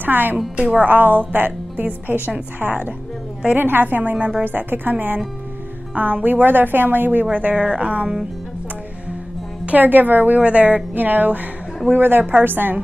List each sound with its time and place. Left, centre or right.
0.0 s a woman's voice: right
2.1 s a woman's voice: right
3.5 s speech: right
3.8 s speech: right
4.5 s a woman's voice: right
7.3 s speech: right
9.7 s a woman's voice: right
10.4 s a woman's voice: right